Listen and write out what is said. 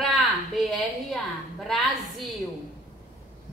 B-R-A, Brasil.